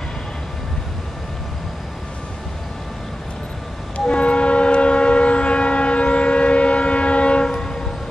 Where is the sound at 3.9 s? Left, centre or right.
Left.